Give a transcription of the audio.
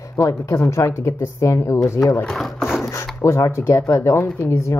Like, because I'm trying to get this stand, it was here, like, it was hard to get. But the only thing is,